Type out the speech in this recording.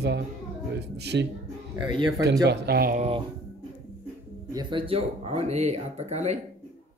ሺህ የፈጀው አሁን ይሄ አጠቃላይ።